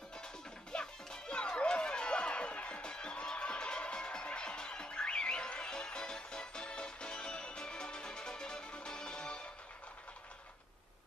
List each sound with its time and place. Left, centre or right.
0.7 s music: centre